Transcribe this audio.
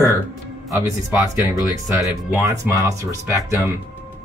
Obviously, Spot's getting really excited, wants Miles to respect him.